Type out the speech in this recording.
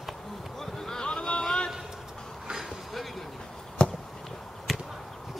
He's heavier than you.